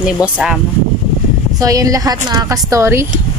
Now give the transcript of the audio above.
Ni Boss Amo. So, ayan lahat mga ka-story.